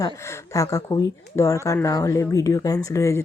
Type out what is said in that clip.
থাকা খুবই দরকার, না হলে ভিডিও ক্যান্সেল হয়ে যেত।